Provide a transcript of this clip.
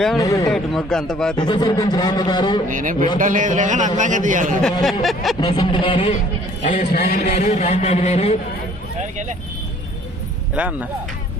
పెట్టేటి మొగ్గు అంత బాగా ఉప సర్పంచ్ రాము గారు, నేనేం పెట్టలేదు కానీ అందంగా తీయాలి. ప్రసంత్ గారు, అలాగే శ్రావణ్ గారు, రాంబాబు గారు. ఎలా అన్నా?